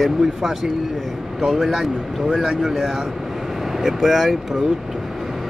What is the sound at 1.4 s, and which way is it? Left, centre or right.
A man's voice, centre.